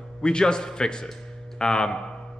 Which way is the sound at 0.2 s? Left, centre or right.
Left.